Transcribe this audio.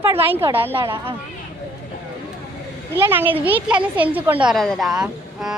சாப்பாடு வாங்கிக்கோடா, இந்தாடா. இல்லை, நாங்கள் இது வீட்டிலேருந்து செஞ்சு கொண்டு வர்றதுடா.